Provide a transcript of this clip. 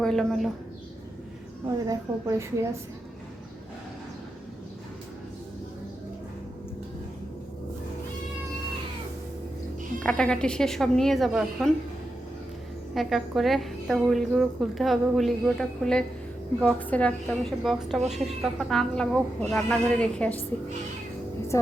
এলোমেলো। ওই দেখো উপরে শুয়ে আছে। কাটাকাটি শেষ, সব নিয়ে যাবো এখন এক এক করে। তা হুইলগুলো খুলতে হবে, হুইলগুলোটা খুলে বক্সে রাখতে হবে। সে বক্সটা বসে তখন আনলাম, ও রান্নাঘরে রেখে আসছি।